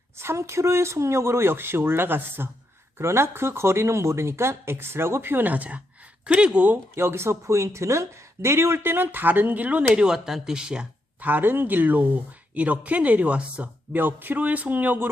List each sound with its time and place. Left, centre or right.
0.2 s speech: right
3.0 s speech: right; by 6.7 s centre
6.9 s speech: right
9.9 s speech: centre
11.2 s speech: right